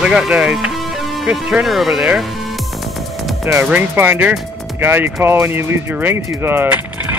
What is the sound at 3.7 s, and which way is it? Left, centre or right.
Speech, right.